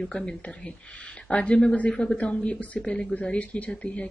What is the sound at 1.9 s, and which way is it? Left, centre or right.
Speech, centre.